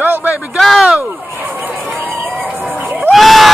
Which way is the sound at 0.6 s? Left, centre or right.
Centre.